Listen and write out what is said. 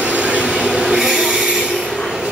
(no speech)